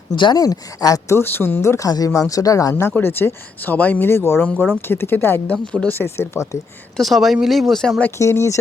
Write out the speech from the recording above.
জানেন, এত সুন্দর খাসির মাংসটা রান্না করেছে, সবাই মিলে গরম গরম খেতে খেতে একদম পুরো শেষের পথে। তো সবাই মিলেই বসে আমরা খেয়ে নিয়েছিলাম।